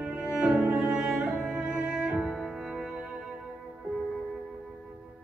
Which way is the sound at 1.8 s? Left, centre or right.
Centre.